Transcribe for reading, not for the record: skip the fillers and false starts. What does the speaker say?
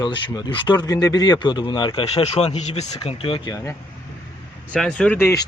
Çalışmıyordu. 3-4 günde biri yapıyordu bunu arkadaşlar. Şu an hiçbir sıkıntı yok yani. Sensörü değişti.